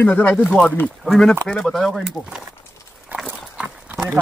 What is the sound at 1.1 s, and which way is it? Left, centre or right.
Speech, centre.